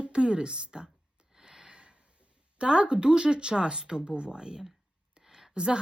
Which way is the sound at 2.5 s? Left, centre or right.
Right.